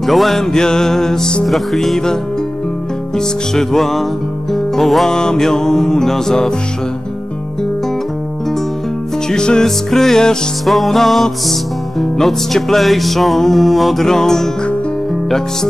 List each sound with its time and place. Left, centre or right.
0.0 s music: centre
0.4 s music: left
1.4 s music: centre
3.2 s music: centre
5.1 s music: left
9.3 s music: left
9.7 s music: centre
10.6 s music: centre
14.0 s music: centre